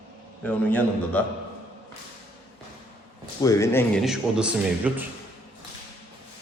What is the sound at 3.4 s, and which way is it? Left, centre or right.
A man's voice, centre.